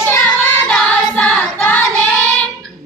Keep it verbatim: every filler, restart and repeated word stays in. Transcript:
केशवदासा ताने.